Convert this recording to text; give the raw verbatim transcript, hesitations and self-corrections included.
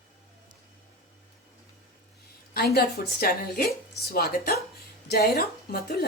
Iyengar foods ಚಾನೆಲ್ಗೆ ಸ್ವಾಗತ. ಜಯರಾಮ್ ಮತ್ತು.